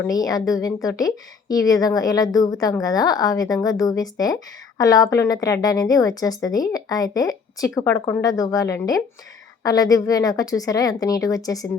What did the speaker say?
ఆ దువ్వెనతోటి ఈ విధంగా ఇలా దువ్వుతాం కదా, ఆ విధంగా దువ్విస్తే ఆ లోపల ఉన్న థ్రెడ్ అనేది వచ్చేస్తుంది. అయితే చిక్కు పడకుండా దువ్వాలండి. అలా దువ్వినాక చూసారా ఎంత నీట్గా వచ్చేసిందో.